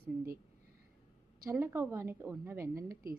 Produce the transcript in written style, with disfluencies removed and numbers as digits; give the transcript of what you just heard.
చల్లకవ్వానికి ఉన్న వెన్నని తీసి.